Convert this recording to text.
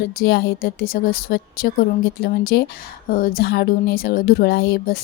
जे आहे तर ते सगळं स्वच्छ करून घेतलं, म्हणजे झाडून हे सगळं धुरळा हे.